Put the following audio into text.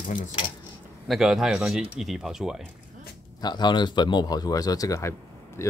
分的时候，那个它有东西液体跑出来，它有那个粉末跑出来，说这个还。